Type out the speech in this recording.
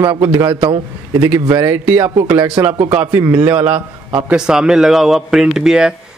मैं आपको दिखा देता हूँ। ये देखिए वैरायटी आपको, कलेक्शन आपको काफ़ी मिलने वाला, आपके सामने लगा हुआ प्रिंट भी है।